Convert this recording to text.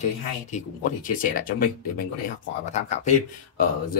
Chơi hay thì cũng có thể chia sẻ lại cho mình để mình có thể học hỏi và tham khảo thêm ở.